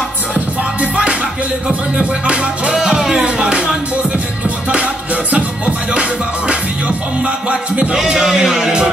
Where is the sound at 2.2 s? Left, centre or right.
Centre.